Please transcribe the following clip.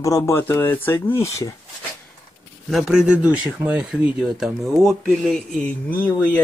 Обрабатывается днище. На предыдущих моих видео там и Опели, и Нивы я